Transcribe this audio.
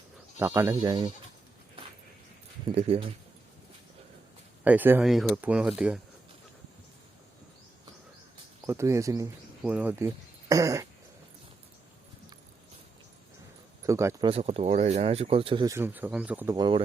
পাকা নাকি জানি, দেখি এখন। আর এসে হয়নি ঘর, পুরোনো ঘর দিকে। কতদিন এসেনি পুরোনো ঘর দিকে। সব গাছপালা সব কত বড় হয়ে যায়, কত ছোটো ছোটো সব কত বড় বড়।